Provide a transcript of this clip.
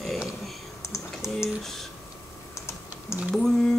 Like this. Boom.